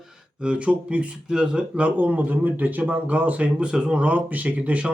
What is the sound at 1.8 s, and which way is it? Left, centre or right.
Speech, right.